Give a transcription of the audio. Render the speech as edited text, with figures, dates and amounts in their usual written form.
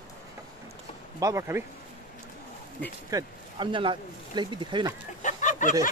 Bhal para khabi. Good. Apni la plate bi dikhai na. Yate.